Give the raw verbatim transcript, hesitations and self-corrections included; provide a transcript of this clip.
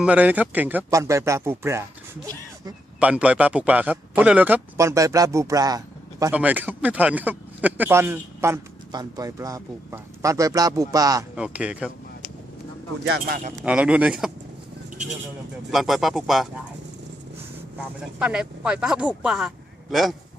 อะไรนะครับเก่งครับ ปั่นไปปลาปูปลา ปั่นปล่อยปลาปลูกป่าครับพูดเร็วๆครับ ปั่นไปปลาปูปลาปั่น เอาใหม่ครับไม่ผ่านครับ ปั่นปั่นปั่นปล่อยปลาปูปลาปั่นปล่อยปลาปูปลา โอเคครับ พูดยากมากครับ เอาลองดูหน่อยครับปั่นปล่อยปลาปลูกป่า ปั่นไหนปล่อยปลาบุกป่า แล้ว